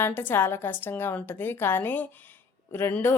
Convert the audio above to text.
అంటే చాలా కష్టంగా ఉంటుంది. కానీ రెండు.